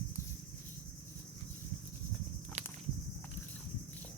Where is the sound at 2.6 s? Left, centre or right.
Right.